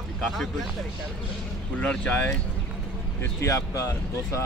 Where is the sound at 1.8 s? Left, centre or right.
Centre.